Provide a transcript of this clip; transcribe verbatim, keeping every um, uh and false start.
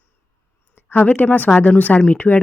હવે તેમાં સ્વાદ અનુસાર મીઠું એડ.